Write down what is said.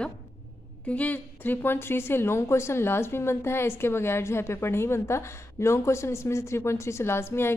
क्योंकि 3.3 से long question लाजमी बनता है, इसके बगैर जो है पेपर नहीं बनता। लॉन्ग क्वेश्चन इसमें से 3.3 से लाजमी आएगा।